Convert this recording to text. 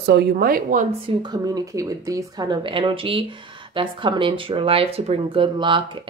So you might want to communicate with these kind of energy that's coming into your life to bring good luck.